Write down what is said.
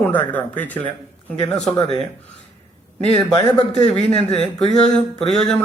உண்டாக்கிடுவாங்க பேச்சில். இங்கே என்ன சொல்றாரு? நீ பயபக்தியை வீண் என்று பிரயோஜனம்.